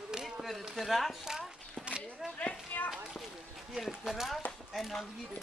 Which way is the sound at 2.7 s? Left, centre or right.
Left.